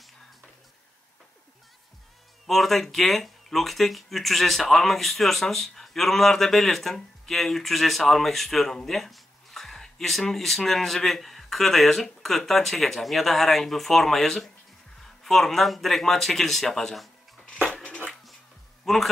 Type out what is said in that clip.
Bu arada Logitech 300S'i almak istiyorsanız yorumlarda belirtin. G300S'i almak istiyorum diye. İsimlerinizi bir kağıda yazıp kağıttan çekeceğim. Ya da herhangi bir forma yazıp formdan direktman çekiliş yapacağım. Bunun